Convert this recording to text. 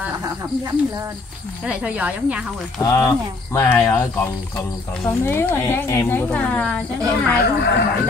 Không dám lên. Cái này xôi giò giống nhau không rồi? Mai ở còn Còn thiếu em của tôi. Sáng hai còn.